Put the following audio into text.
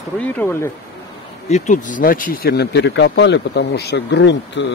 Реконструировали. И тут значительно перекопали, потому что грунт.